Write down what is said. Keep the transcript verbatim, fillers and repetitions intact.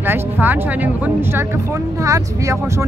Gleichen fadenscheinigen Gründen stattgefunden hat, wie auch schon.